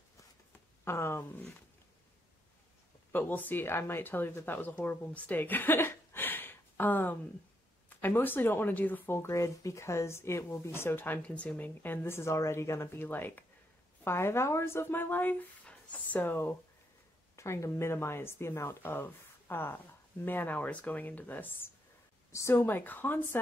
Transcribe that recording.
But we'll see. I might tell you that that was a horrible mistake. I mostly don't want to do the full grid because it will be so time consuming, and this is already going to be like 5 hours of my life. So trying to minimize the amount of man hours going into this. So my concept